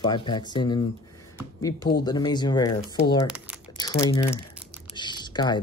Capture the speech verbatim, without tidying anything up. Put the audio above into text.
Five packs in, and we pulled an amazing rare full art trainer Sky.